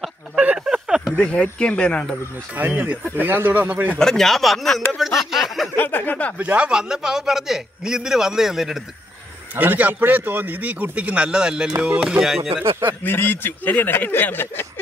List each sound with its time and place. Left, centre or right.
0.4 s a sound: centre
1.2 s speech: centre
2.5 s a man's voice: right
4.0 s speech: centre
5.8 s speech: left
6.3 s a man's voice: right
6.7 s a man's voice: centre
9.6 s a man's voice: right; by 12.6 s centre
13.0 s speech: left